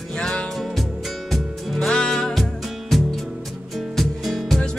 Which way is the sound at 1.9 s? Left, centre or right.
Centre.